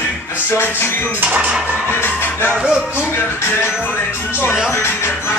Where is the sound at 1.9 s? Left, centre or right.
Left.